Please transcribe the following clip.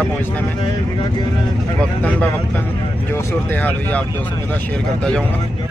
पहुँचने में। वक्तन ब वक्तन जो सूरत हाल हुई आप दोस्तों के साथ शेयर करता जाऊँगा।